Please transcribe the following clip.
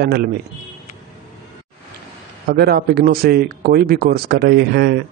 Channel में। अगर आप इग्नू से कोई भी कोर्स कर रहे हैं।